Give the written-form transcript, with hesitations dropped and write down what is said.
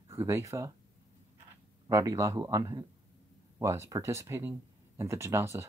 Hudhayfah radiallahu anhu was participating in the janazah